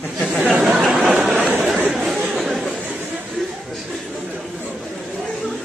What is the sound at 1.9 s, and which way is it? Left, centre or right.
Chatter, centre.